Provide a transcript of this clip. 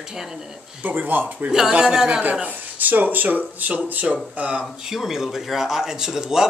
Tannin in it. But we won't. We will definitely drink it. No. So humor me a little bit here. And so the level.